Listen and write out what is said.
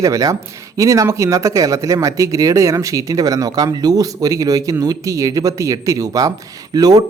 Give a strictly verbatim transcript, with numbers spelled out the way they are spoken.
വില. ഇനി നമുക്ക് ഇന്നത്തെ കേരളത്തിലെ മറ്റ് ഗ്രേഡ് ഇനം ഷീറ്റിന്റെ വില നോക്കാം. ലൂസ് ഒരു കിലോയ്ക്ക് നൂറ്റി എഴുപത്തി എട്ട് രൂപ. ലോട്ട്.